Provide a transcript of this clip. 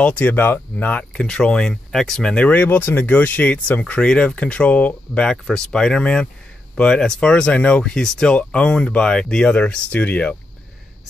Salty about not controlling X-Men. They were able to negotiate some creative control back for Spider-Man, but as far as I know, he's still owned by the other studio.